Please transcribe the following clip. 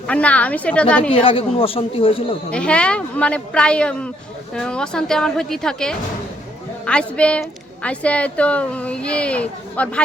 আর না, আমি সেটা জানি না। আপনাদের কি এর আগে কোনো অশান্তি হয়েছিল? হ্যাঁ, মানে প্রায় অশান্তি আমার হতেই থাকে। আসবে, আসে তো ইয়ে ওর ভাই।